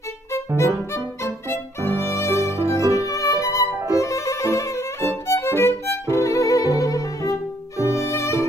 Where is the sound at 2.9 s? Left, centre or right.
Left.